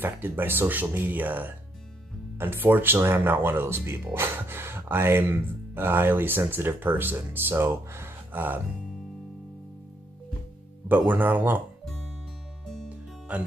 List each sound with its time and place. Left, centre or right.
0.0 s speech: right
2.3 s speech: right
8.3 s speech: right
10.9 s speech: right
13.3 s speech: right